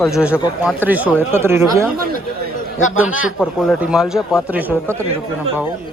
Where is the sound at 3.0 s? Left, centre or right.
Centre.